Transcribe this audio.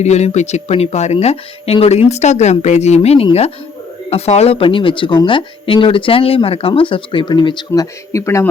வீடியோலையும் போய் செக் பண்ணி பாருங்கள். எங்களோட இன்ஸ்டாகிராம் பேஜையுமே நீங்கள் ஃபாலோ பண்ணி வச்சுக்கோங்க. எங்களோட சேனலையும் மறக்காமல் சப்ஸ்கிரைப் பண்ணி வச்சுக்கோங்க. இப்போ நம்ம